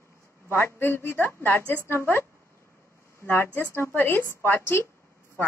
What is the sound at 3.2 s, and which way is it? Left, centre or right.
A woman's voice, left.